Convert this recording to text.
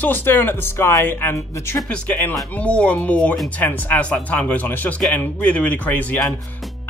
Sort of staring at the sky, and the trip is getting like more and more intense as like time goes on. It's just getting really, really crazy, and